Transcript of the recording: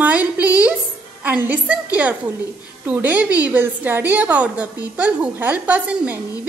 Smile please and listen carefully. Today we will study about the people who help us in many